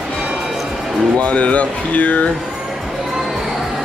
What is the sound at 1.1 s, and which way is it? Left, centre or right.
Speech, left.